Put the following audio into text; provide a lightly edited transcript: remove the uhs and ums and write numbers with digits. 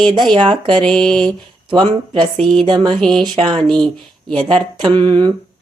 दयाकरे त्वं प्रसीद महेशानि यदर्थं।